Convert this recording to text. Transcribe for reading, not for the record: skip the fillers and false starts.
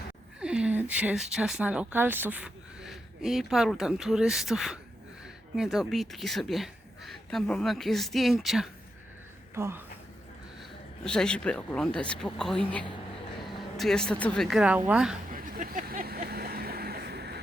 Dzisiaj jest czas na lokalców i paru tam turystów. Niedobitki sobie tam robią jakieś zdjęcia po rzeźby oglądać spokojnie. Tu jest ta, co wygrała.